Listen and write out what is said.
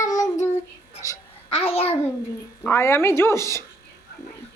I am juice. Juice.